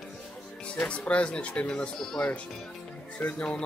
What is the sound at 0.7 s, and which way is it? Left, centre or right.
Speech, left.